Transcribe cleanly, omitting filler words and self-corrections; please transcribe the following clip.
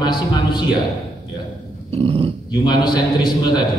Manusia, ya. Humanocentrisme tadi.